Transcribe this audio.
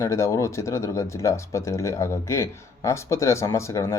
ಅವರು ಚಿತ್ರದುರ್ಗ ಜಿಲ್ಲಾ ಆಸ್ಪತ್ರೆಯಲ್ಲಿ ಆಗಾಗ್ಗೆ ಆಸ್ಪತ್ರೆಯ ಸಮಸ್ಯೆಗಳನ್ನು.